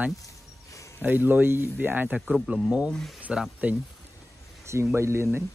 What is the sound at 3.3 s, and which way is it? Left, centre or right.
Speech, centre.